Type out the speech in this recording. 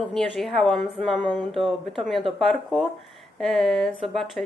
Również jechałam z mamą do Bytomia, do parku, zobaczyć.